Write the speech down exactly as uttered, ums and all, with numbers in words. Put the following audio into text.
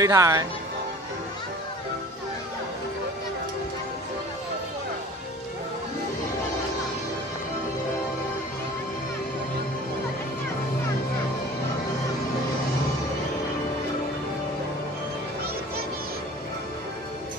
台。